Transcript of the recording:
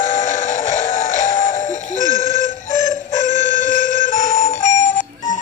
So cute.